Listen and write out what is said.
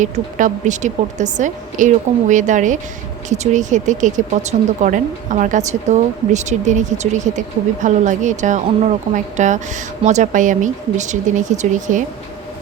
টুপটাপ বৃষ্টি পড়তেছে। এইরকম ওয়েদারে খিচুড়ি খেতে কে কে পছন্দ করেন? আমার কাছে তো বৃষ্টির দিনে খিচুড়ি খেতে খুবই ভালো লাগে। এটা অন্যরকম একটা মজা পাই আমি বৃষ্টির দিনে খিচুড়ি খেয়ে।